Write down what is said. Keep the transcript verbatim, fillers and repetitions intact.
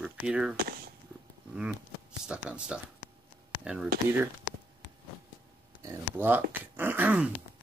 Repeater, mm, stuck on stuff, and repeater, and a block.